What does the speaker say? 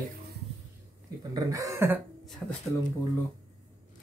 Ini bener 130.